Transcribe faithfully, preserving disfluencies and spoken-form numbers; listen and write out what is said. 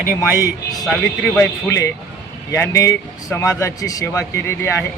आणि माई सावित्रीबाई फुले यांनी समाजाची सेवा केलेली आहे.